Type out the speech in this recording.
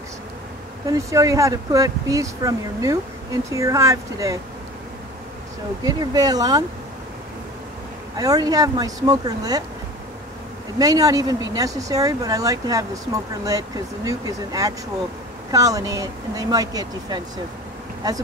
I'm going to show you how to put bees from your nuc into your hive today. So get your veil on. I already have my smoker lit. It may not even be necessary, but I like to have the smoker lit because the nuc is an actual colony and they might get defensive. As